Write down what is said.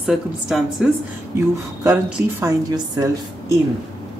Circumstances you currently find yourself in.